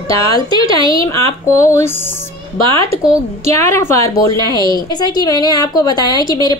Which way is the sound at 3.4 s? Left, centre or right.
Centre.